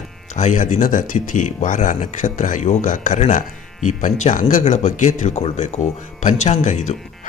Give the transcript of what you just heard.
ಆಯಾ ದಿನದ ತಿಥಿ, ವಾರ, ನಕ್ಷತ್ರ, ಯೋಗ, ಕರಣ ಈ ಪಂಚ ಅಂಗಗಳ ಬಗ್ಗೆ ತಿಳ್ಕೊಳ್ಬೇಕು. ಪಂಚಾಂಗ ಇದು.